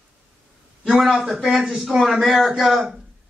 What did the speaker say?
You went off to fancy school in America.